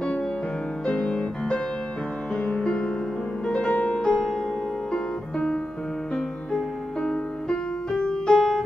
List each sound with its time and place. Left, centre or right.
0.8 s music: centre